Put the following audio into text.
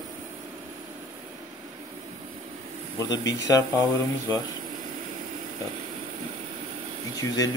Burada bilgisayar power'ımız var. 250.